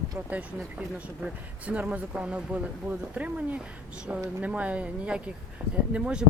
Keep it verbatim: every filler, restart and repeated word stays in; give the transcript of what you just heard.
Про те, що необхідно, щоб всі норми закону були, були дотримані, що немає ніяких, не може.